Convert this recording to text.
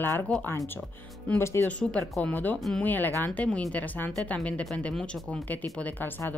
Largo, ancho. Un vestido súper cómodo, muy elegante, muy interesante. También depende mucho con qué tipo de calzado.